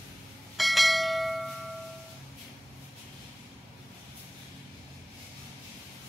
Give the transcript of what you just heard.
(no speech)